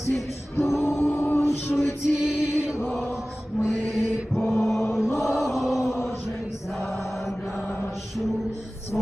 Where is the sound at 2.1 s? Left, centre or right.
Left.